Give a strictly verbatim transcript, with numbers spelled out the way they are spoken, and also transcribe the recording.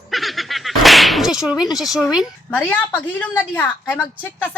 Unsa Sherwin? Unsa Sherwin? Maria, paghilom na diha kay mag-check ta sa